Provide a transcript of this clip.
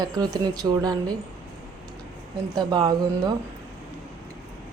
ప్రకృతిని చూడండి ఎంత బాగుందో.